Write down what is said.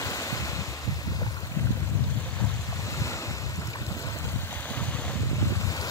(no speech)